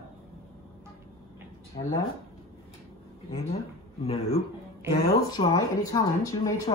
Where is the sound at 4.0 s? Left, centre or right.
Left.